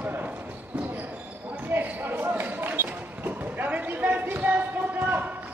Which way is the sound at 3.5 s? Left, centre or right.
Right.